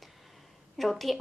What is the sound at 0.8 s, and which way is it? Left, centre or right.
Speech, centre.